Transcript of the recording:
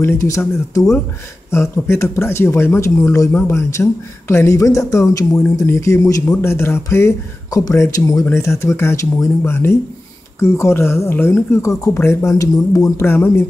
លេខទូរស័ព្ទអ្នកទទួល ប្រភេទទឹកប្រាក់ជាអ្វីមក ចំនួនលុយមកបាទ។ អញ្ចឹងកន្លែងនេះវិញ តាក់ទងជាមួយនឹងធនាគារមួយចំនួនដែល Dara Pay cooperate ជាមួយ បានន័យថាធ្វើការជាមួយនឹងបាទ។ នេះគឺគាត់ឥឡូវនេះគឺគាត់ cooperate បានចំនួន4 5ហើយមាន។